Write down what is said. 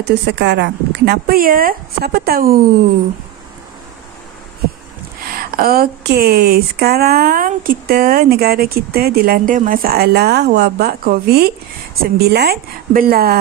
Tu sekarang. Kenapa ya? Siapa tahu? Okey, sekarang negara kita dilanda masalah wabak COVID-19.